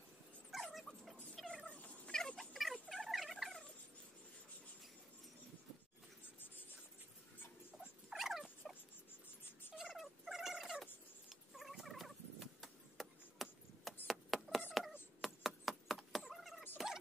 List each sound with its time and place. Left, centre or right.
0.5 s dog: centre
1.7 s cat: left
2.1 s cat: centre
2.5 s a sound: centre
8.1 s dog: centre
9.8 s cat: centre
13.4 s chop: centre
14.0 s a sound: centre
16.2 s cat: centre
16.7 s turkey: centre